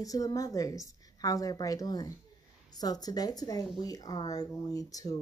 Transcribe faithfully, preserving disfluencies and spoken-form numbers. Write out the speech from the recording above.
To the mothers, how's everybody doing? So today, today we are going to